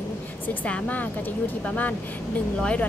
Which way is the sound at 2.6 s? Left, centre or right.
Centre.